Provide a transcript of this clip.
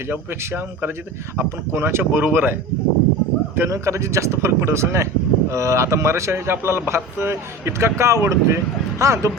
ह्याच्यापेक्षा कदाचित आपण कोणाच्या बरोबर आहे त्यानं कदाचित जास्त फरक पडत असेल नाही. आता मराठी शाळेचा आपल्याला भात इतका का आवडते? हां, तो.